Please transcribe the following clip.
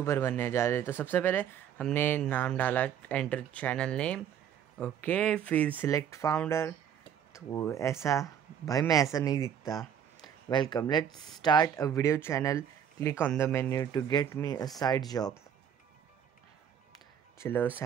YouTuber बनने जा रहे हैं। तो सबसे पहले हमने नाम डाला, enter channel name, okay, फिर सिलेक्ट फाउंडर। तो ऐसा भाई मैं ऐसा नहीं दिखता। Welcome, let's start a video channel, click on the menu to get me a side job. चलो।